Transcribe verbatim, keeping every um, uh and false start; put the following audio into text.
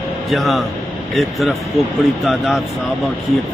जहाँ एक तरफ वो बड़ी तादाद सहाबा की, एक।